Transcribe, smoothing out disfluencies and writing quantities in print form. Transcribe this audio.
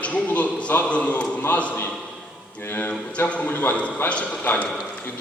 Чому було забрано в назві це формулювання? Це перше питання. І